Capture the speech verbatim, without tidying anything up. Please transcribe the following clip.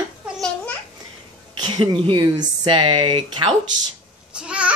Banana. Can you say couch?